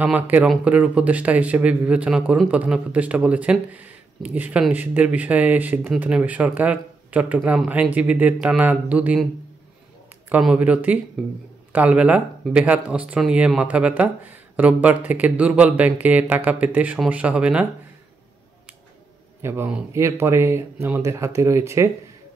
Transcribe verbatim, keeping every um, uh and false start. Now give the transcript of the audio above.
আমাকে রংপুরের উপদেষ্টা হিসেবে বিবেচনা করুন, প্রধান উপদেষ্টা বলেছেন। ইসকন নিষিদ্ধের বিষয়ে সিদ্ধান্ত নেবে সরকার। চট্টগ্রাম আইনজীবীদের টানা দুদিন কর্মবিরতি। কালবেলা বেহাত অস্ত্র নিয়ে মাথা ব্যথা। রোববার থেকে দুর্বল ব্যাংকে টাকা পেতে সমস্যা হবে না। এবং এরপরে আমাদের হাতে রয়েছে।